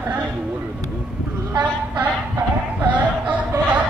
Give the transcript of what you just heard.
All the water in the water.